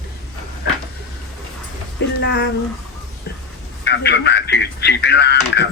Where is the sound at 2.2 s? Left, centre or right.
Left.